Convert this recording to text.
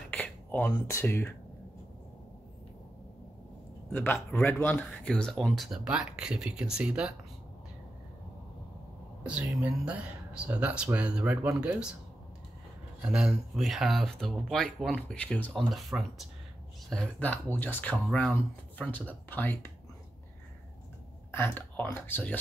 Onto the back, red one goes onto the back, if you can see that. Zoom in there. So that's where the red one goes. And then we have the white one, which goes on the front. So that will just come round the front of the pipe and on. So just